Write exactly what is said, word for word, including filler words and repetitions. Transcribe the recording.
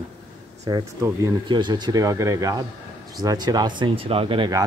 Certo? Tô vindo aqui, eu já tirei o agregado. Se precisar tirar sem tirar o agregado.